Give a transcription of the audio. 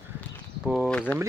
По землі.